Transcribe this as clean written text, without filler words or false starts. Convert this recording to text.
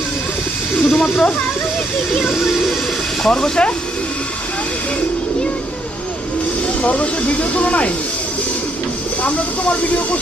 শুধুমাত্র খরগোশের ভিডিও তুলো নাই, আমরা তো তোমার ভিডিও।